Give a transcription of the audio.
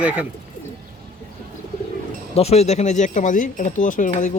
দেখেন দর্শক, দেখেন এই যে একটা মাদি, এটা তোলা মাদি।